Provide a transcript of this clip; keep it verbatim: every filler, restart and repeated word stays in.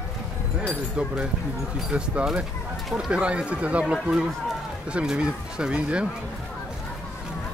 Nie, že dobre, ide ti cesta, ale furt tie hranice ťa zablokujú. Ja sem idem, idem, sem idem.